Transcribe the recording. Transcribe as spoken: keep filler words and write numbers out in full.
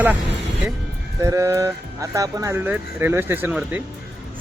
चला, ओके. तर अं, आता आपण आलेलो आहेत रेल्वे स्टेशनवरती.